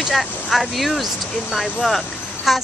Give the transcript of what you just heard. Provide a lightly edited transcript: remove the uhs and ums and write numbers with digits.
I've used in my work has.